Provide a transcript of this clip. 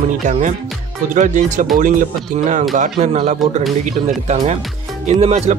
பண்ணிட்டாங்க. குஜராத் ஜெயின்ஸில் பவுலிங்கில் பார்த்தீங்கன்னா கார்ட்னர் நல்லா போட்டு 2 விக்கெட் வந்து எடுத்தாங்க. இந்த மேட்ச்சில்.